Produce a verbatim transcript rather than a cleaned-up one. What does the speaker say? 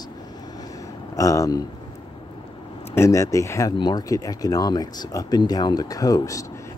Um, and that they had market economics up and down the coast.